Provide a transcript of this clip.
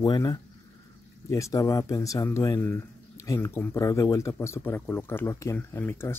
Buena. Ya estaba pensando en comprar de vuelta pasto para colocarlo aquí en mi casa.